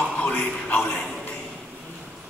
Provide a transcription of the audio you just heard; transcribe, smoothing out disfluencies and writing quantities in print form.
Coccole Aulenti.